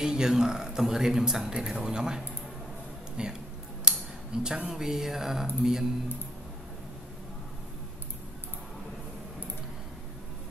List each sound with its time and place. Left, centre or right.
0.0 s speech: centre